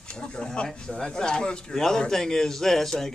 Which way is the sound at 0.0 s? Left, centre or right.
Centre.